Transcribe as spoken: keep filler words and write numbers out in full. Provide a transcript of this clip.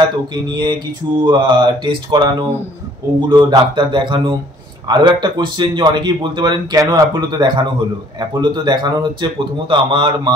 ওকে নিয়ে কিছু টেস্ট করানো, ওগুলো ডাক্তার দেখানো। আরো একটা কোশ্চেন যে অনেকেই বলতে পারেন কেন অ্যাপোলোতে দেখানো হলো। অ্যাপোলোতে দেখানো হচ্ছে প্রথমত আমার মা।